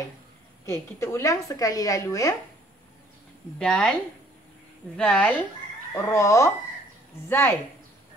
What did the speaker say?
Okey, kita ulang sekali lalu ya. Dal, zal, ra, zai.